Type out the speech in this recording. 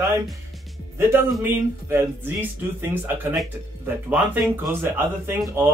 Time. That doesn't mean that these two things are connected, that one thing causes the other thing or